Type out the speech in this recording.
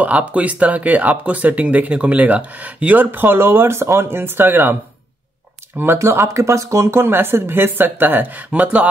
आपको इस तरह के आपको सेटिंग देखने को मिलेगा। Your followers on Instagram, मतलब आपके पास कौन कौन मैसेज भेज सकता है, मतलब।